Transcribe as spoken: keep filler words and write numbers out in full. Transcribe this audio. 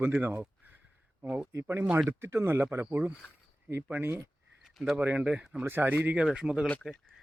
നിർബന്ധിതമാവും. ഈ പണി മടുത്തിട്ടൊന്നുമല്ല, പലപ്പോഴും ഈ പണി എന്താ പറയണ്ടേ, നമ്മൾ ശാരീരിക വിഷമതകളൊക്കെ.